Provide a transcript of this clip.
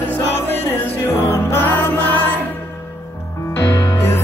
As often as you're on my mind. If